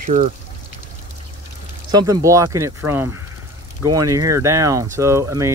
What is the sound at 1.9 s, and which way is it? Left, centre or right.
Speech, centre.